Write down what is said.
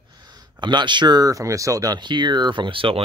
I'm not sure if I'm going to sell it down here, if I'm going to sell it when